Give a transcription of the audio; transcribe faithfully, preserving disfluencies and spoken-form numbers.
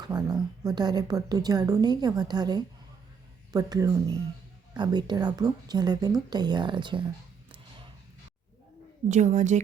રાખવાનું, વધારે પડતું જાડું નહીં કે વધારે પતલું નહીં. આ બેટર આપણું જલેબીનું તૈયાર છે. જો આજે.